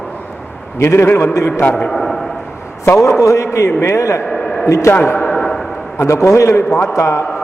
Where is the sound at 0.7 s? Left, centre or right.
Left.